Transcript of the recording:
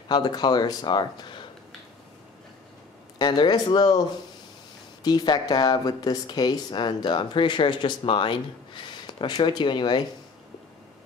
How the colors are. And there is a little defect I have with this case, and I'm pretty sure it's just mine, but I'll show it to you anyway.